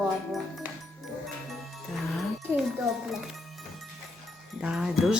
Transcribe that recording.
Так. Добре. Да, дуже.